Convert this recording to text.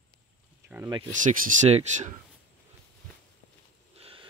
Trying to make it a 66.